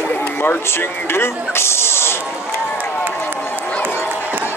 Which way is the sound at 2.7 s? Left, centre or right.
Right.